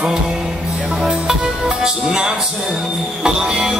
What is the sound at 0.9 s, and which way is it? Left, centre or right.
Music, centre.